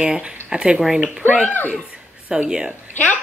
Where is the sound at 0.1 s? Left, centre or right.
Centre.